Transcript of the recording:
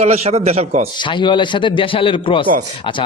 সাথে দেশাল কস। শাহিওয়ালের সাথে দেশালের ক্রস। ক্রস। আচ্ছা।